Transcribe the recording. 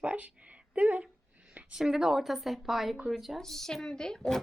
Var. Değil mi? Şimdi de orta sehpayı kuracağız. Şimdi